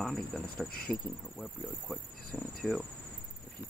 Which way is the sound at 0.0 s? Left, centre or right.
Centre.